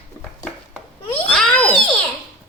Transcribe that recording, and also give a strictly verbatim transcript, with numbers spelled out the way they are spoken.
นี่